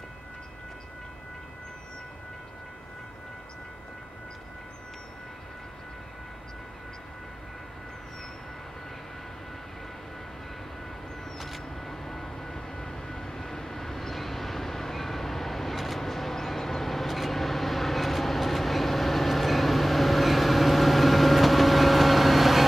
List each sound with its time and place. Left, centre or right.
11.3 s vehicle: centre